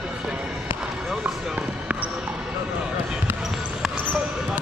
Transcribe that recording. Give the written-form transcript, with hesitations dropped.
That was a stone.